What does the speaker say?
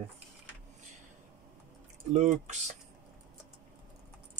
Looks.